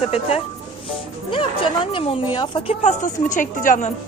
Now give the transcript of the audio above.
Sepete. Ne yapacaksın annem onu ya? Fakir pastası mı çekti canın?